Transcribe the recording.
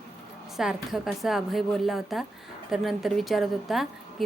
सार्थक असं अभय बोलला होता. तर नंतर विचारत होता की.